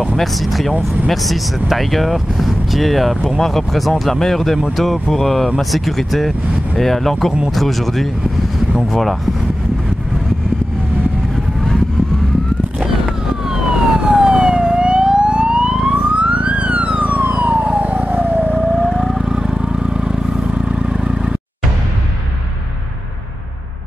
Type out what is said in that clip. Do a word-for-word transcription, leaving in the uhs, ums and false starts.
Merci Triumph, merci ce Tiger qui est, pour moi représente la meilleure des motos pour euh, ma sécurité et elle l'a encore montré aujourd'hui. Donc voilà.